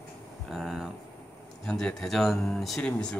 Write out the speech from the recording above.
현재 대전 시립미술.